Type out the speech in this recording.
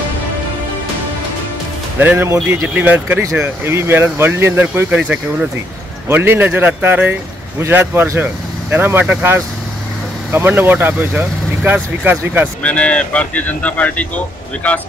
નરેન્દ્ર મોદીએ જેટલી મહેનત કરી છે એવી મહેનત વર્લ્ડની અંદર કોઈ કરી શકે એવું નથી. વર્લ્ડની નજર અત્યારે ગુજરાત પર છે, તેના માટે ખાસ કમળને વોટ આપ્યો છે. વિકાસ, વિકાસ, વિકાસ. मैंने भारतीय जनता पार्टी को विकास।